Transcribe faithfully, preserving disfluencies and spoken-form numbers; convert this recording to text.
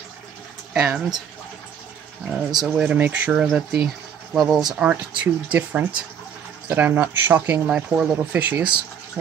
And as a way to make sure that the levels aren't too different, that I'm not shocking my poor little fishies.